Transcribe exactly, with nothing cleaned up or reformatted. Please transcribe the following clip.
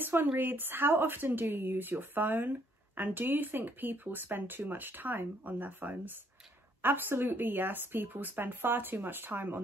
This one reads, how often do you use your phone? And do you think people spend too much time on their phones? Absolutely yes, people spend far too much time on